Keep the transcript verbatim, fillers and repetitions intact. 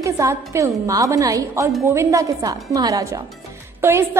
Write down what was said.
के साथ फिल्म माँ बनाई और गोविंदा के साथ महाराजा। तो इस।